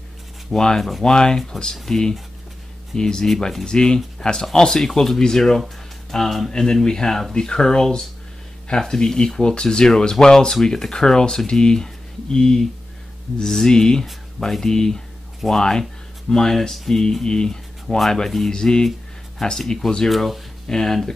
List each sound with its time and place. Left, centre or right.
0.5 s speech: centre
17.8 s speech: centre
18.5 s speech: centre
20.6 s speech: centre